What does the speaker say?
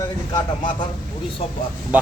কাটা মাথার ভুঁড়ি সব। বাহ।